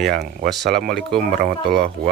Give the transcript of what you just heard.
Wassalamualaikum warahmatullahi.